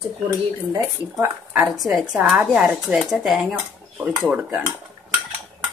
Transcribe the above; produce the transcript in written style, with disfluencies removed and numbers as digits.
കുറുകിയിട്ടുണ്ട്. ഇപ്പം ആദ്യം അരച്ച് വെച്ച തേങ്ങ ഒഴിച്ചു കൊടുക്കുകയാണ്.